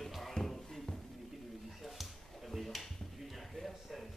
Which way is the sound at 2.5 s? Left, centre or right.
Centre.